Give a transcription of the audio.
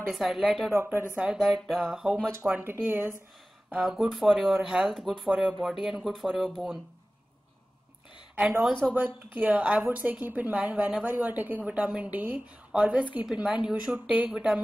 Decide, let your doctor decide that how much quantity is good for your health, good for your body and good for your bone. And also, but I would say keep in mind, whenever you are taking vitamin D, always keep in mind you should take vitamin